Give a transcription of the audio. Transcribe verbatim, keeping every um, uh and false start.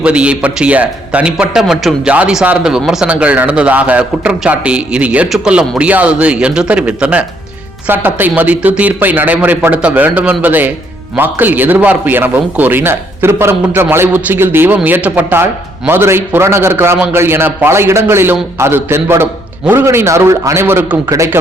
நீதிபதியை பற்றிய தனிப்பட்ட மற்றும் ஜாதி சார்ந்த விமர்சனங்கள் நடந்ததாக குற்றம் சாட்டி இது ஏற்றுக்கொள்ள முடியாதது என்று தெரிவித்தனர். சட்டத்தை மதித்து தீர்ப்பை நடைமுறைப்படுத்த வேண்டும் என்பதே மக்கள் எதிர்பார்ப்பு எனவும் கூறினர். திருப்பரங்குன்ற மலை உச்சியில் தீபம் ஏற்றப்பட்டால் மதுரை புறநகர் கிராமங்கள் என பல இடங்களிலும் அது தென்படும். முருகனின் அருள் அனைவருக்கும் கிடைக்க.